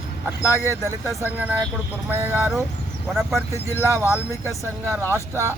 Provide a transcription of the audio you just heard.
అట్లాగే దళిత సంఘ నాయకుడు కుర్మయ్య గారు, వనపర్తి జిల్లా వాల్మీకి సంఘ రాష్ట్ర